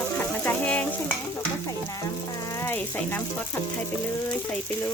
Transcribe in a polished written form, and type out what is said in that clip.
ผัดมันจะแห้งใช่ไหมเราก็ใส่น้ำไป ใส่น้ำซอสผัดไทยไปเลย ใส่ไปเล